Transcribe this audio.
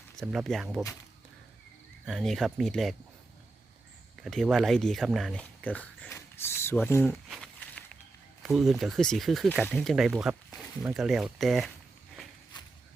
สำหรับยางผม นี่ครับมีดแรก ก็ถือว่าไหลดีครับนานี่ก็ สวน ผู้อื่นก็คือสีคือกันถึงจังใดบ่ครับ มันก็แล้วแต่